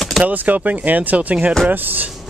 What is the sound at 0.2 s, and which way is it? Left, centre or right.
Speech, right.